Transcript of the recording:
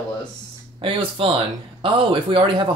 I mean, it was fun. Oh, if we already have a